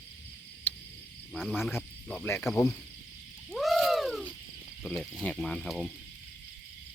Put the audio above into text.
หมานๆครับรอบแรกครับผม ตัวแรกแหกหมานครับผม